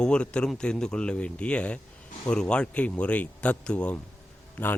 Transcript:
ஒவ்வொருத்தரும் தெரிந்து கொள்ள வேண்டிய ஒரு வாழ்க்கை முறை தத்துவம். நான்.